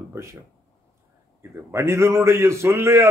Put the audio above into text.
Bashar. இது மனிதனுடைய சொல்லே.